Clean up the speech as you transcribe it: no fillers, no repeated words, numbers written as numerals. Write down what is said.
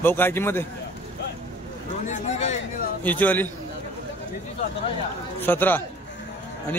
भाऊ, काय किंमत आहे हिची वाली? 17. आणि?